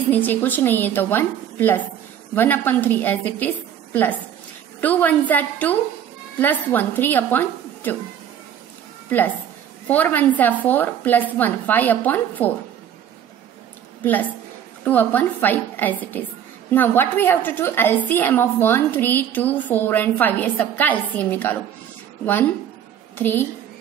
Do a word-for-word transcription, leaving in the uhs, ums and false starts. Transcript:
नीचे कुछ नहीं है तो one plus one upon three as it is plus two one za two plus one three upon two plus four one za four plus one five upon four plus two upon five as it is. Now what we have to do, L C M of one, three, two, four and five, ये सबका L C M निकालो। One, three.